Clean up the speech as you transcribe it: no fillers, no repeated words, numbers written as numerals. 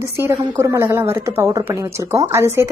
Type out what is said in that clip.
சீரகம் குருமிளகெல்லாம் வறுத்து பவுடர் பண்ணி வச்சிருக்கோம். அதை சேர்த்து.